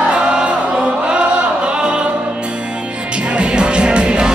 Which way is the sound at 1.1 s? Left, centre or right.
Right.